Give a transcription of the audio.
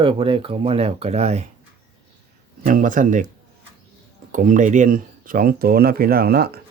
อผู้ใดเข้ามาแล้วก็ได้ ยังมาท่านเด็ก กลมได้เรียนสองตัวเนาะพี่น้องเนาะ